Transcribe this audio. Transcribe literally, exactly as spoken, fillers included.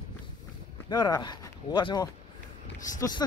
だから大味もすっとした。